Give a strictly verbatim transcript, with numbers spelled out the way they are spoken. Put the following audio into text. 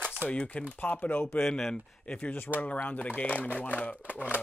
So you can pop it open, and if you're just running around at a game and you wanna, wanna